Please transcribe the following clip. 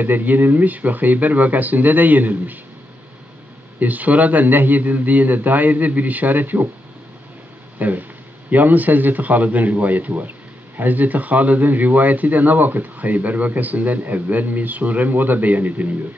Kadar yenilmiş ve Hayber vakasında da yenilmiş. Sonra da nehyedildiğine dair de bir işaret yok. Evet. Yalnız Hazreti Halid'in rivayeti var. Hazreti Halid'in rivayeti de ne vakit? Hayber vakasından evvel mi sonra mı o da beyan edilmiyor.